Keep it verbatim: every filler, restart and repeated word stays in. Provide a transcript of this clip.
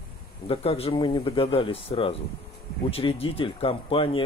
Да как же мы не догадались сразу? Учредитель компания.